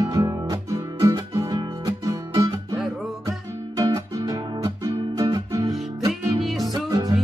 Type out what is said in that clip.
Дорога, ты не суди.